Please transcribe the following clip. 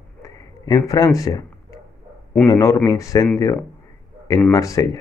En Francia, un enorme incendio en Marsella.